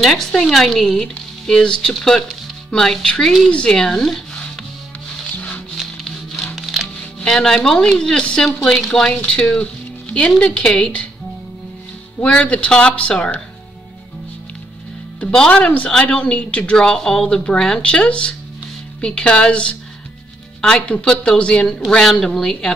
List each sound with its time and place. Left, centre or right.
0.0 s speech: centre
5.3 s music: left
5.8 s music: centre
7.2 s speech: centre
9.1 s speech: centre
12.2 s speech: centre
15.1 s speech: centre